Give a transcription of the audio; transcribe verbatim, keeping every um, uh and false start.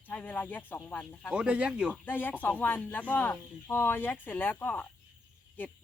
ใช้เวลาแยกสองวันนะคะ โอ้ได้แยกอยู่ ได้แยกสองวันแล้วก็พอแยกเสร็จแล้วก็เก็บ